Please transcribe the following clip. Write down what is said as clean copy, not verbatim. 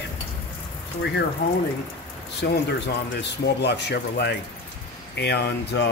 So we're here honing cylinders on this small block Chevrolet, and